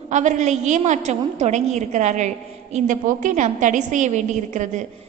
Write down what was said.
அவர்களை ஏமாற்றவும் தொடங்கி இருக்கிறார்கள். இந்த போக்கை நாம் தடை செய்ய வேண்டியிருக்கிறது.